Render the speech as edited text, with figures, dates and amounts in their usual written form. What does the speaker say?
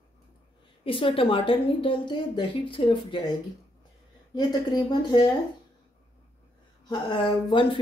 इसमें टमाटर नहीं डलते, दही सिर्फ जाएगी। ये तकरीबन है 1।